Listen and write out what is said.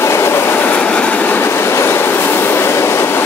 (no speech)